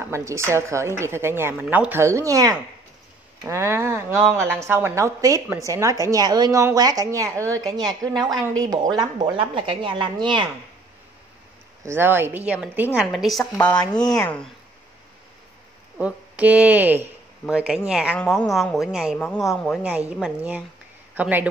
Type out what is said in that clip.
Mình chỉ sơ khởi gì thôi cả nhà, mình nấu thử nha. Ngon là lần sau mình nấu tiếp, mình sẽ nói cả nhà ơi ngon quá cả nhà ơi, cả nhà cứ nấu ăn đi, bổ lắm, bổ lắm là cả nhà làm nha. Rồi bây giờ mình tiến hành mình đi xóc bò nha. Ok, mời cả nhà ăn món ngon mỗi ngày, món ngon mỗi ngày với mình nha. Hôm nay đúng.